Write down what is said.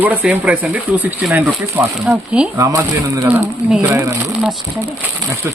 కూడా same price అండి, ₹269 మాత్రమే. రామా గ్రీన్ ఉంది కదా, కిరాయి రంగు. మస్టర్డ్. నెక్స్ట్.